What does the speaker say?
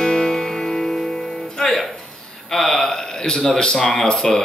Oh yeah. Here's another song off